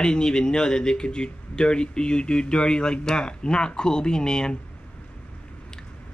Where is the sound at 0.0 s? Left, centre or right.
Centre.